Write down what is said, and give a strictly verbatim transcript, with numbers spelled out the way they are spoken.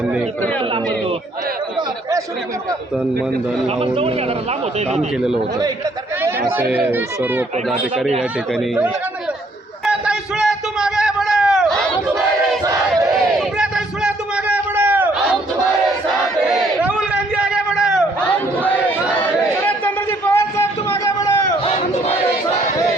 यांनी खरं तर तन मन धन लावून काम केलेलं होतं. असे सर्व पदाधिकारी या ठिकाणी. ताई सुळे, तुम आगे बढ़ो! सुप्रिया ताई सुळे, तुम आगे बढ़ो! राहुल गांधी आगे बढ़ो! शरदचंद्रजी पवार साहब, तुम आगे बढ़ो!